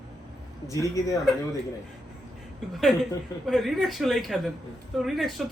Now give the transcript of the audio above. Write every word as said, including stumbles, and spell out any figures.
自力では何もできない。ভাই ভাই, 履歴書 লেখা দেন তো, 履歴書。